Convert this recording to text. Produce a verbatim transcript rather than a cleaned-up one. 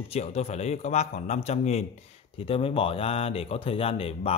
Triệu tôi phải lấy các bác khoảng năm trăm nghìn thì tôi mới bỏ ra để có thời gian để bảo.